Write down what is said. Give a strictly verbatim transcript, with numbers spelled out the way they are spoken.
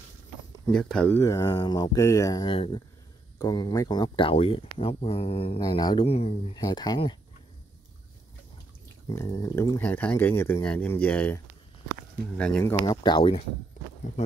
Vớt thử một cái con mấy con ốc trội, ốc này nở đúng hai tháng này. Đúng hai tháng kể như từ ngày đem về là những con ốc trội này.